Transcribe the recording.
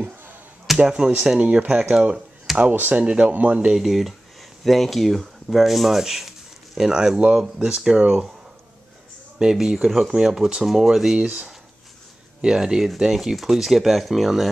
Definitely sending your pack out. I will send it out Monday, dude. Thank you very much. And I love this girl. Maybe you could hook me up with some more of these. Yeah, dude, thank you. Please get back to me on that.